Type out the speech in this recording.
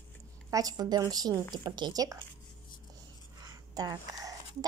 Давайте выберем синенький пакетик. Так.